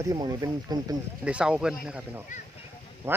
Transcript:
ที่หมองนี้เป็นได้เซาเพิ่นนะครับพี่น้อง